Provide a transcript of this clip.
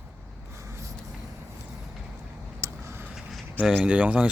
네, 이제 영상이.